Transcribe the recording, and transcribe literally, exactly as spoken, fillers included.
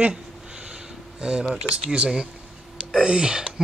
And I'm just using a